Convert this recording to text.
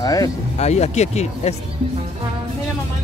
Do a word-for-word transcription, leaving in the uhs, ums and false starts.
A ese. Ahí, aquí, aquí. Este. Mira, mamá.